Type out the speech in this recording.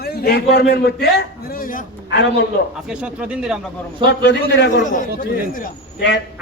এই গরমের মধ্যে আরো মরলো। আজকে 17 দিন ধরে আমরা গরম। 17 দিন ধরে গরম।